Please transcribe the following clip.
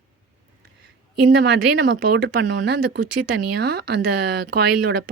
இந்த மாதிரி நம்ம பவுட்ரு பண்ணோன்னா அந்த குச்சி தனியாக, அந்த காயிலோட.